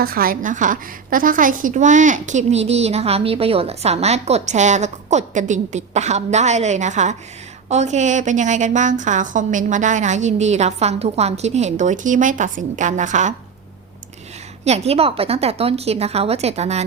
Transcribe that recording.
Subscribe นะคะ แล้วถ้าใครคิดว่าคลิปนี้ดีนะคะ มีประโยชน์สามารถกดแชร์แล้วก็กดกระดิ่งติดตามได้เลยนะคะ โอเค เป็นยังไงกันบ้างคะ คอมเมนต์มาได้นะ ยินดีรับฟังทุกความคิดเห็นโดยที่ไม่ตัดสินกันนะคะ อย่างที่บอกไปตั้งแต่ต้นคลิปนะคะ ว่าเจตนา